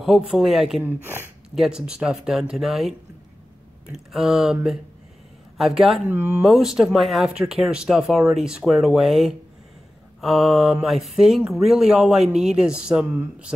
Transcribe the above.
Hopefully I can get some stuff done tonight. I've gotten most of my aftercare stuff already squared away. I think really all I need is some